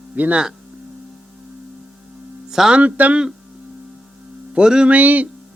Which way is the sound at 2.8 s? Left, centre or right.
Centre.